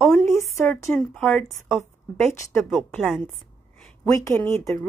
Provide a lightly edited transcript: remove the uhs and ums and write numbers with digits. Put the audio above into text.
Only certain parts of vegetable plants. We can eat the